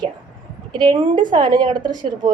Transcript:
രണ്ട് സാധനം ഞങ്ങളുടെ തൃശ്ശൂർ.